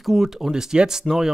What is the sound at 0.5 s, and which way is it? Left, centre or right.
Speech, centre.